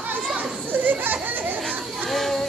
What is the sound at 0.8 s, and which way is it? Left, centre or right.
Children playing, right.